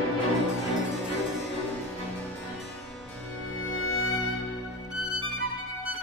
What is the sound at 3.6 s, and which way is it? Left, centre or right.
Music, left.